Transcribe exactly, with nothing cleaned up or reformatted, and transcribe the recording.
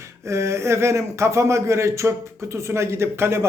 E, efendim kafama göre çöp kutusuna gidip kalem.